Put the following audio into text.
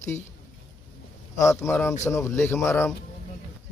Atmaram son of Lekhmaram.